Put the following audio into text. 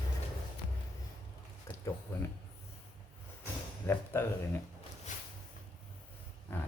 กระจกเลยเนี่ย Raptor เลยเนี่ย